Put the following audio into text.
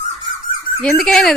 ఎందుకైనా?